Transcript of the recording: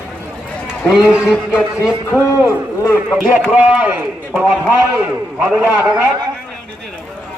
40 70คือเลขเรียบร้อยปลอดภัยขออนุญาตนะครับ